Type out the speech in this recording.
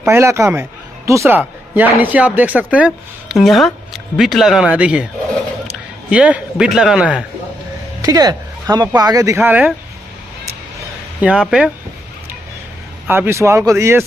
पहला काम है। दूसरा, यहाँ नीचे आप देख सकते हैं, यहाँ बीट लगाना है। देखिए ये बीट लगाना है, ठीक है। हम आपको आगे दिखा रहे हैं। यहाँ पे आप इस वाल को, ये